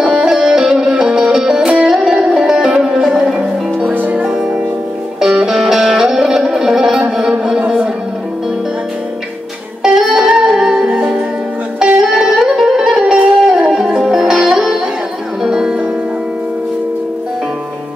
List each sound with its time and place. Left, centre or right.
0.0 s music: centre
3.9 s music: right
4.2 s music: centre
9.9 s music: centre